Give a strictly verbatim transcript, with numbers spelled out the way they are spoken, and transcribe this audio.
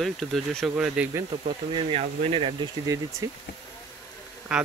একটু ধৈর্য সহকারে দেখবেন। তো প্রথমে আমি আজমাইনের অ্যাড্রেসটি দিয়ে দিচ্ছি।